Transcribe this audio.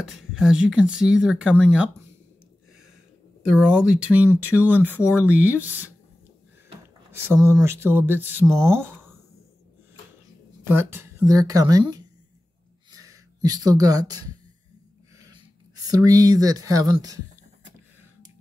As you can see, they're coming up. They're all between 2 and 4 leaves. Some of them are still a bit small, but they're coming. We still got 3 that haven't